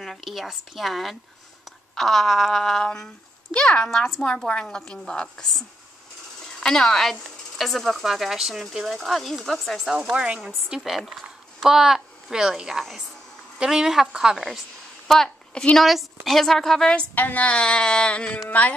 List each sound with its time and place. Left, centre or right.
0.0 s speech: centre
3.5 s a sound: centre
4.5 s a woman's voice: centre
9.8 s speech: centre
10.8 s a woman's voice: centre
15.0 s a sound: centre
15.8 s a woman's voice: centre
17.1 s speech: left
17.5 s a sound: centre
18.5 s speech: left